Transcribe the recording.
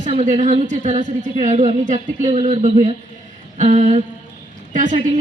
देशामध्ये डहाणूचे तलासरीचे खेळाडू आम्ही जागतिक लेवलवर बघूया. त्यासाठी मी.